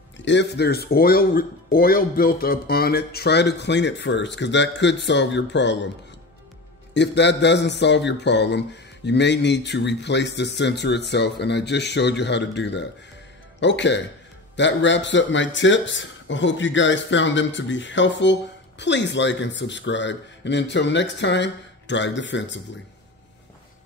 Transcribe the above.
If there's oil built up on it, try to clean it first, because that could solve your problem. If that doesn't solve your problem, you may need to replace the sensor itself, and I just showed you how to do that. Okay, that wraps up my tips. I hope you guys found them to be helpful. Please like and subscribe. And until next time, drive defensively.